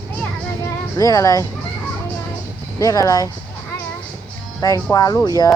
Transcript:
เรียกอะไร เรียกอะไร แตงกวาลูกเหรอ